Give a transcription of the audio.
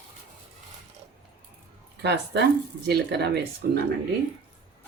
కాస్త జీలకర్ర వేసుకున్నానండి.